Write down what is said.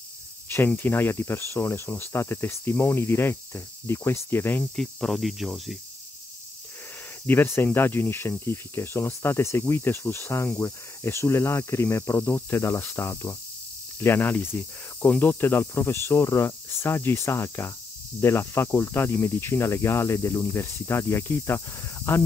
Centinaia di persone sono state testimoni dirette di questi eventi prodigiosi. Diverse indagini scientifiche sono state eseguite sul sangue e sulle lacrime prodotte dalla statua. Le analisi condotte dal professor Saji Saka della Facoltà di Medicina Legale dell'Università di Akita hanno